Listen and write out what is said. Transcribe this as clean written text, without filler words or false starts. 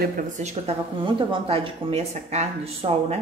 Falei pra vocês que eu tava com muita vontade de comer essa carne de sol, né?